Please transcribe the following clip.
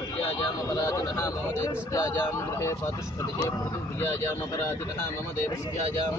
వ్యాయామపరాజితః మమ దేవస్యాయాం గృహే పాతుష్పతిః పృథివ్యాయామపరాజితః మమ దేవస్యాయాం.